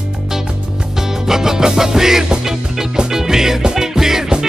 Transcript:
Bier, bier, bier.